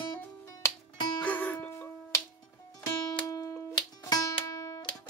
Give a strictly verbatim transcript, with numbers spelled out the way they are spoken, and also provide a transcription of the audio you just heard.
(no speech)